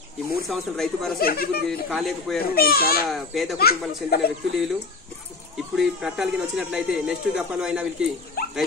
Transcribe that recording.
ఈ 3 సంవత్సరాలు రైతు భరోసా ఎలిజిబుల్ కాలేకపోయారు. వీళ్ళు చాలా పేద కుటుంబాలకు చెందిన వ్యక్తులు వీళ్ళు. ఇప్పుడు ఈ పట్టాలకి వచ్చినట్లయితే నెక్స్ట్ దఫాలో అయినా వీళ్ళకి రైతు.